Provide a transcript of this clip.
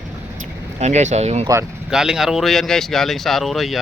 Ayan guys, oh, yung kwan. Galing Aroroy yan guys, galing sa Aroroy.